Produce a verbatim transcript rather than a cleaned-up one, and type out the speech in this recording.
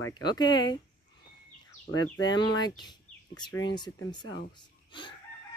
Like, okay, let them like experience it themselves.